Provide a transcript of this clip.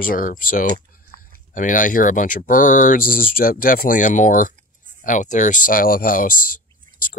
Reserve. So, I mean, I hear a bunch of birds. This is definitely a more out there style of house. It's great.